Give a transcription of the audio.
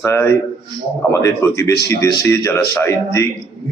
আমাদের প্রতিবেশী দেশে যারা সাহিত্যিক।